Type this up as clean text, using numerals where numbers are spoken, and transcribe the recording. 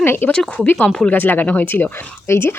এবছর খুবই কম ফুল গাছ লাগানো হয়েছিল। এই যে।